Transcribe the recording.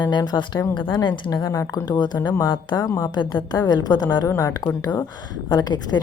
నేను first time కదా, నేను చిన్నగా నాటుకుంటూ పోతుండే. మా అత్త మా పెద్దత్త వెళ్ళిపోతున్నారు నాటుకుంటూ, వాళ్ళకి ఎక్స్పీరియన్స్.